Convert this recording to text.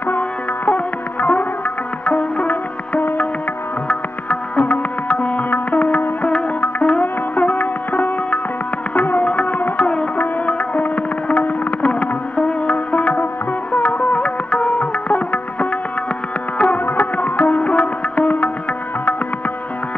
(no speech)